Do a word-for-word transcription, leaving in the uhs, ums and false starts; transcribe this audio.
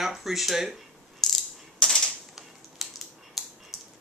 I appreciate it.